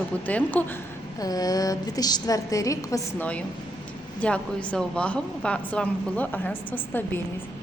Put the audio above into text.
Будинку 2004 рік весною. Дякую за увагу. З вами було агентство «Стабільність».